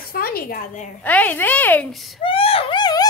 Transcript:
Fun you got there. Hey, thanks.